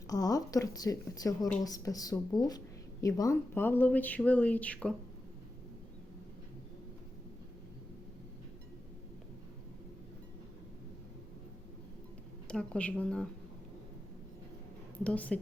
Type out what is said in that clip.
А автор цього розпису був Іван Павлович Величко. Також вона досить